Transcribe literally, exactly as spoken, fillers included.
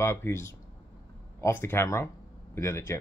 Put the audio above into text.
Barbecue's off the camera without the jet.